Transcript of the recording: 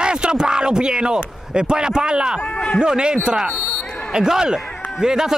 Destro, palo pieno e poi la palla non entra e gol! Viene dato.